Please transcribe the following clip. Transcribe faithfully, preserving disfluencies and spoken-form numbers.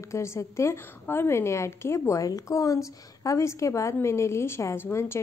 कर सकते हैं। और मैंने ऐड किए बॉइल्ड कॉर्न्स। अब इसके बाद मैंने ली शेजवान चटनी।